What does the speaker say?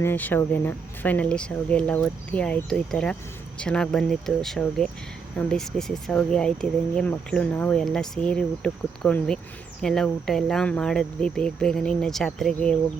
ಶಾವಿಗೆನ. Finally ಶಾವಿಗೆ ಎಲ್ಲ ಒತ್ತಿ ಆಯಿತು. ಈ ಥರ ಚೆನ್ನಾಗಿ ಬಂದಿತ್ತು ಶಾವಿಗೆ. ಬಿಸಿ ಬಿಸಿ ಶಾವಿಗೆ ಆಯ್ತಿದ್ದಂಗೆ ಮಕ್ಕಳು ನಾವು ಎಲ್ಲ ಸೇರಿ ಊಟಕ್ಕೆ ಕುತ್ಕೊಂಡ್ವಿ. ಎಲ್ಲ ಊಟ ಎಲ್ಲ ಮಾಡಿದ್ವಿ ಬೇಗ ಬೇಗನೆ. ಇನ್ನು ಜಾತ್ರೆಗೆ ಹೋಗ್ಬೇಕು.